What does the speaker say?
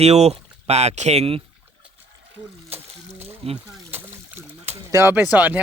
ซิว ปลาเข็ง แต่ว่าไปสอนแถ